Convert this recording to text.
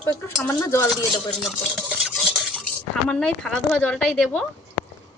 একটু সামান্য জল দিয়ে দেবো এর মধ্যে, সামান্য এই থালা ধোয়া জলটাই দেবো।